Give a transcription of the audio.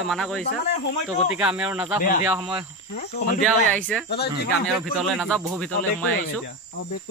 মানা কৰিছে। তো গতিকে আমি আৰু নাযাওঁ, সন্ধিয়া সময়, সন্ধিয়া হৈ আহিছে, গতিকে আমি আৰু ভিতৰলৈ নাযাওঁ, বহু ভিতৰলৈ সোমাই আহিছোঁ।